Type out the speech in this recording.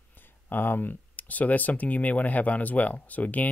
So that's something you may want to have on as well. So again,